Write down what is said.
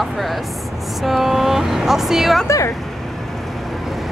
For us. So I'll see you out there.